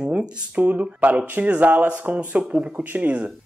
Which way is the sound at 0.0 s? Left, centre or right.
Right.